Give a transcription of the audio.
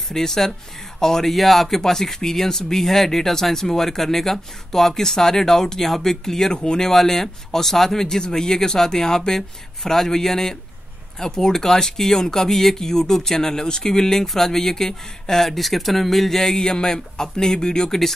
Fresher और या आपके पास एक्सपीरियंस भी है डेटा साइंस में वर्क करने का, तो आपकी सारे डाउट यहाँ पे क्लियर होने वाले हैं। और साथ में जिस भैया के साथ यहाँ पे फराज भैया ने पॉडकास्ट की है, उनका भी एक यूट्यूब चैनल है, उसकी भी लिंक फराज भैया के डिस्क्रिप्शन में मिल जाएगी या मैं अपने ही वीडियो के।